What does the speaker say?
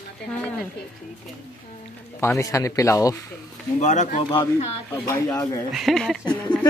पानी शानी पिलाओ। मुबारक हो भाभी, भाई आ गए।